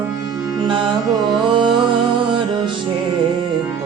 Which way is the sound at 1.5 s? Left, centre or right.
Centre.